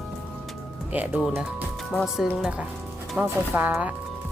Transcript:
แกะดูนะ หม้อซึ้งนะคะ หม้อไฟฟ้า